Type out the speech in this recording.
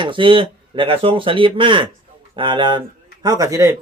งชื่อ แล้วก็ส่งสลิปมา แล้วเฮาก็สิได้